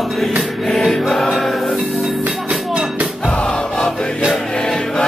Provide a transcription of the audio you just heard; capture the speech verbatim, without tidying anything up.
Of the universe. Home of the universe.